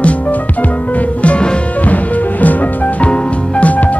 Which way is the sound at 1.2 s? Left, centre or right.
Left.